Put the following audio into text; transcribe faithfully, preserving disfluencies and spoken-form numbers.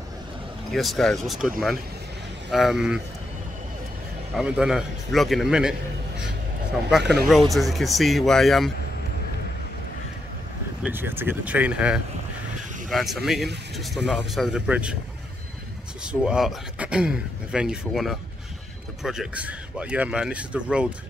Yes guys, what's good, man? Um, I haven't done a vlog in a minute, so I'm back on the roads, as you can see where I am. Literally had to get the train here. I'm going to a meeting just on the other side of the bridge to sort out the venue for one of the projects. But yeah man, this is the road.